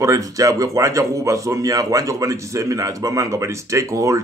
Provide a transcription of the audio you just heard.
Chabwe, khwanja khubasomia, khwanja khuba ne chiseminars, bamanga bali stakeholder.